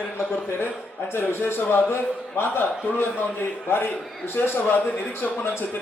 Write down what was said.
ಕೊಡ್ತೇವೆ. ಅಂಚನೆ ವಿಶೇಷವಾದ ಮಾತಾ ತುಳುವನ್ನ ಒಂಜಿ ಬಾರಿ ವಿಶೇಷವಾದ ನಿರೀಕ್ಷೆ.